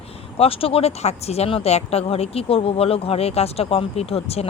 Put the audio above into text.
কষ্ট করে থাকছি জানো তো একটা ঘরে, কি করব বলো, ঘরের কাজটা কমপ্লিট হচ্ছে না।